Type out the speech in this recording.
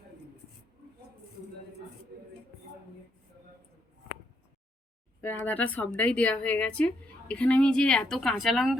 এবার আদাটা সবটাই দেওয়া হয়ে গেছে। এখানে আমি যে এত কাঁচা লঙ্কা।